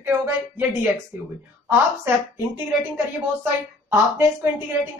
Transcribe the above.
के हो गए, ये dx के हो गए। आप इंटीग्रेटिंग करिए बोथ साइड, आपने इसको इंटीग्रेटिंग।